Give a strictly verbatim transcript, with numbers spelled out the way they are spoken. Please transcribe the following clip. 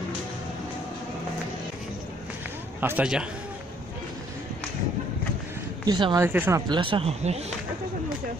Hasta allá. ¿Y esa madre que es una plaza? ¿O qué? Este es el museo.